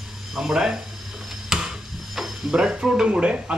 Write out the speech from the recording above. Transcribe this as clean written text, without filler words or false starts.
നമ്മുടെ ബ്രെഡ് ഫ്രൂട്ടും കൂടെ.